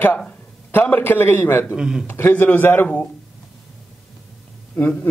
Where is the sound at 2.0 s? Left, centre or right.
Left.